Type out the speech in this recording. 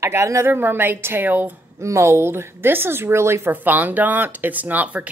I got another mermaid tail mold. This is really for fondant. It's not for